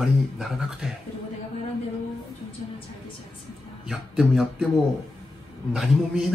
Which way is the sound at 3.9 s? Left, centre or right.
Centre.